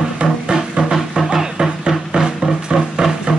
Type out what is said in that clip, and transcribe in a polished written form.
(no speech)